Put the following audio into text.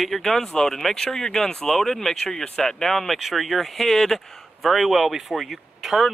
Get your guns loaded. Make sure your gun's loaded. Make sure you're sat down. Make sure you're hid very well before you turn.